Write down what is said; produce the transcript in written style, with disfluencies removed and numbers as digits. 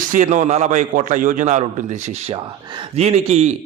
విస్తీర్ణం 40 కోట్ల యోజనాలు ఉంటుంది శిష్య. దీనికి